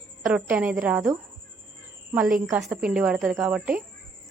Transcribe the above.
రొట్టె అనేది రాదు, మళ్ళీ ఇంకాస్త పిండి పడుతుంది కాబట్టి.